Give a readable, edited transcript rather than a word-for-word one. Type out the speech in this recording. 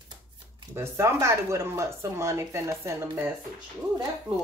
But somebody with some money finna send a message. Ooh, that flew.